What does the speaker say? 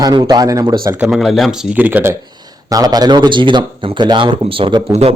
സുബ്ഹാനഹു വ തആല നമ്മുടെ സൽക്കർമ്മങ്ങളെല്ലാം സ്വീകരിക്കട്ടെ. നാളെ പരലോക ജീവിതം നമുക്കെല്ലാവർക്കും സ്വർഗ്ഗ.